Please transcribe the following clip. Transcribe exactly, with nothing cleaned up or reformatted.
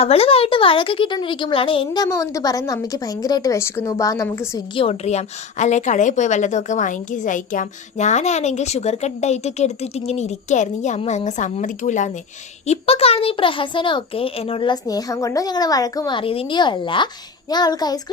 അവളുമായിട്ട് വഴക്കൊക്കെ ഇട്ടുകൊണ്ടിരിക്കുമ്പോഴാണ് എന്റെ അമ്മ വന്നിട്ട് പറയുന്നത്, അമ്മയ്ക്ക് ഭയങ്കരമായിട്ട് വിശക്കുന്നു, ബാ നമുക്ക് സ്വിഗ്ഗി ഓർഡർ ചെയ്യാം, അല്ലെങ്കിൽ കടയിൽ പോയി വല്ലതൊക്കെ വാങ്ങിച്ച് കഴിക്കാം. ഞാനാണെങ്കിൽ ഷുഗർ കട്ട് ഡയറ്റൊക്കെ എടുത്തിട്ട് ഇങ്ങനെ ഇരിക്കുകയായിരുന്നു. ഈ അമ്മ അങ്ങ് സമ്മതിക്കൂലെന്ന്. ഇപ്പം കാണുന്ന ഈ പ്രഹസനമൊക്കെ എന്നോടുള്ള സ്നേഹം കൊണ്ടോ ഞങ്ങളുടെ വഴക്ക് മാറിയതിന്റെയോ അല്ല. ഞാൻ അവൾക്ക് ഐസ്ക്രീം.